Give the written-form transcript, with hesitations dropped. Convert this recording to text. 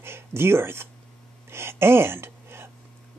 the earth. And